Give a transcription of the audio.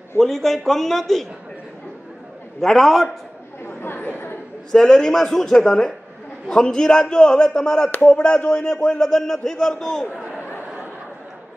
ઓલી કઈ કમ નથી. Get out. સેલેરીમાં શું છે તને? સમજી રાખજો, હવે તમારા થોબડા જોઈને કોઈ લગ્ન નથી કરતું.